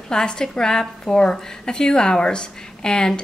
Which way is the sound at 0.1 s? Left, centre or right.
Centre.